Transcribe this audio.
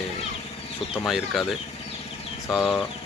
சுத்தமாக இருக்காது. ஸோ.